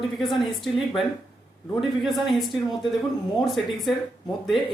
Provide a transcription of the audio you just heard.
Notification history লিখবেন, notification হিস্ট্রির মধ্যে দেখুন মোর সেটিংসের মধ্যে।